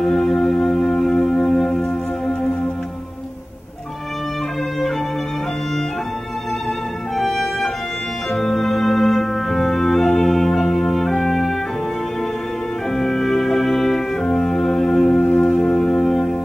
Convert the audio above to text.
(no speech)